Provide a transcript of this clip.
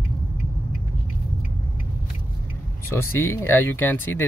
So see, as you can see, there